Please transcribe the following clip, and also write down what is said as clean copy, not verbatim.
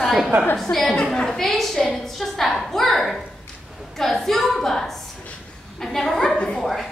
I understand the motivation. It's just that word, gazoombas. I've never heard it before.